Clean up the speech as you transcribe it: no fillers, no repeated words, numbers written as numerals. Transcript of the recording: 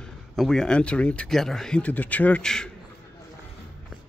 And we are entering together into the church.